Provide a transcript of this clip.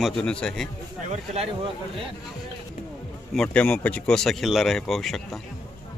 मधूनच आहे. मोठ्या मापाची कोसा खिल्लार आहे, पाहू शकता.